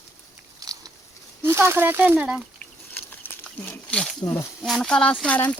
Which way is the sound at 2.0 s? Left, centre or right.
Right.